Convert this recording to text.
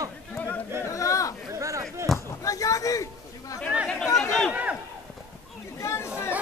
Γιάννη!